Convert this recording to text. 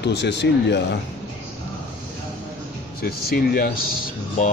To Cecilia. Cecilia's Bar.